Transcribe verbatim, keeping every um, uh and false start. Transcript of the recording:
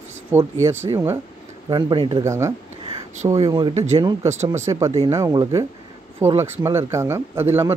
Four years இவங்க run பண்ணிகிட்ருக்காங்க. So இவங்கக்கிட்ட ஜெனூன் கஸ்டமர்ஸே பார்த்தீங்கன்னா உங்களுக்கு ஃபோர் லேக்ஸ் மேலே இருக்காங்க. அது இல்லாமல்.